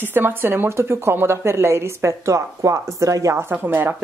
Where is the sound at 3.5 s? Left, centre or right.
Right.